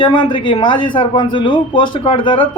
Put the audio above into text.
ముఖ్యమంత్రికి మాజీ సర్పంచులు పోస్ట్ కార్డు ద్వారా.